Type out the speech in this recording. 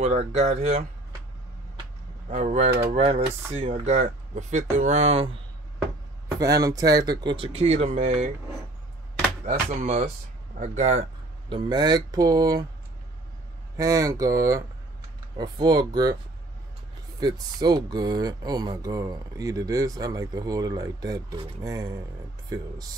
What I got here. All right, let's see. I got the 50 round Phantom Tactical Chiquita mag. That's a must. I got the Magpul handguard or foregrip. Fits so good. Oh my god. Either this, I like to hold it like that though. Man, it feels